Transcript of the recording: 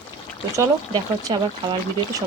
তো চলো, দেখা হচ্ছে আবার খাবার ভিডিওতে।